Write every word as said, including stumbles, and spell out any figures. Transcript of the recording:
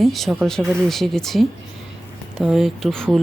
সকাল সকালে এসে গেছি, তো একটু ফুল।